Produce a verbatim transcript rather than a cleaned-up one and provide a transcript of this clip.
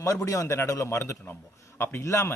மறுபடியும் அந்த நடுவில் மறந்துட்டோம் நம்ம. அப்படி இல்லாமல்.